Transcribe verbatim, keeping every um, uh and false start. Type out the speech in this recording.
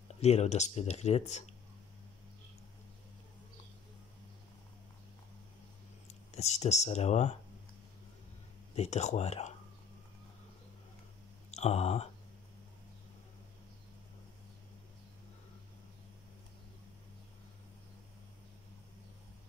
لێرەوە دەست پێ دەکرێت، دەچیتە سەرەوە، دەیتە خوارەوە. ئا.